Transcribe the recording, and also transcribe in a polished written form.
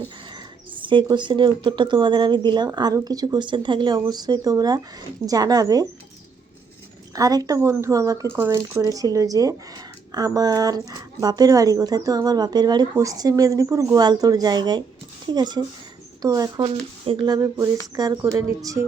সেই কোশ্চেনের উত্তরটা তোমাদের আমি দিলাম। আরও কিছু কোশ্চেন থাকলে অবশ্যই তোমরা জানাবে। আর একটা বন্ধু আমাকে কমেন্ট করেছিল যে আমার বাপের বাড়ি কোথায়। তো আমার বাপের বাড়ি পশ্চিম মেদিনীপুর গোয়ালতোড় জায়গায়, ঠিক আছে। তো এখন এগুলো আমি পরিষ্কার করে নিচ্ছি।